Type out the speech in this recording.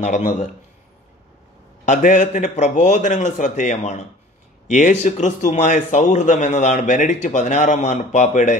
നടന്നത്. അദ്ദേഹത്തിന്റെ പ്രബോധനങ്ങൾ ശ്രദ്ധേയമാണ്. യേശു ക്രിസ്തുവുമായ സൗഹൃദം എന്നതാണ് ബെനഡിക്റ്റ് 16-ാം മാർപ്പാപ്പയുടെ.